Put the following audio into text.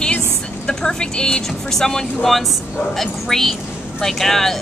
He's the perfect age for someone who wants a great, like a